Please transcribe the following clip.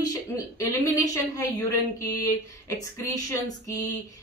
elimination है urine की, एक्सक्रीशंस की,